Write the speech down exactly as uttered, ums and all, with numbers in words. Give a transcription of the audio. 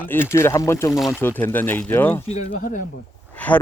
일주일에 한 번 정도만 줘도 된다는 얘기죠. 일주일에 하루에 한 번. 하루.